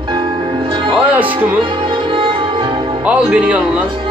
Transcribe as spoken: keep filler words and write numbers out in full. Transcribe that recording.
Ay aşkımı al beni yanına.